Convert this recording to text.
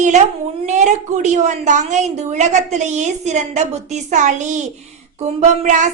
முன்னேறக்கூடியவன் தாங்க இந்த உலகத்திலேயே சிறந்த புத்திசாலி. கும்பம்.